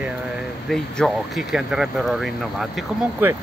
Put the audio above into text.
dei giochi che andrebbero rinnovati. Comunque.